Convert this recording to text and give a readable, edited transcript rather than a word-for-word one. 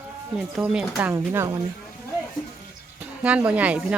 เมียนโตเมียนตังพี่น้องวันนี้ งานบ่ใหญ่พี่น้อง.